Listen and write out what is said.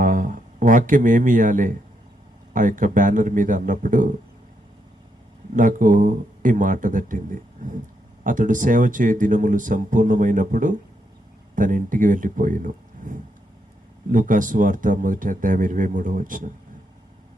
వాక్యం ఏమి ఇయ్యాలి ఆ యొక్క బ్యానర్ మీద అన్నప్పుడు నాకు ఈ మాట తట్టింది. అతడు సేవ చేయ దినములు సంపూర్ణమైనప్పుడు తన ఇంటికి వెళ్ళిపోయెను. లూకా సువార్త మొదటి అధ్యాయం 23వ వచనం.